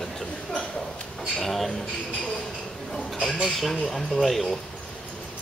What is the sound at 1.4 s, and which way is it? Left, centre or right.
Speech, centre.